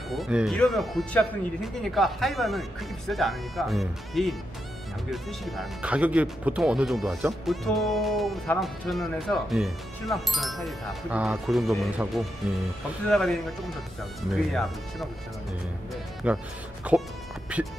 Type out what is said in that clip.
예. 이러면 골치 아픈 일이 생기니까 하이바는 크게 비싸지 않으니까 개인 장비를 쓰시기 바랍니다. 가격이 보통 어느 정도 하죠? 보통 49,000원에서 79,000원 사이에 다 아, 그 정도면 사고. 예. 검투사가 되는 건 조금 더 비싸고 그게 아무래도 79,000원인데. 그러니까.